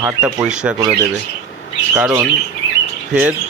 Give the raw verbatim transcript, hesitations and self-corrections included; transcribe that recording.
হাটটা পরিষ্কার করে দেবে, কারণ ফের।